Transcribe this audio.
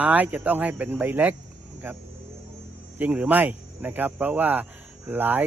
จะต้องให้เป็นใบเล็กครับ จริงหรือไม่นะครับ เพราะว่าหลาย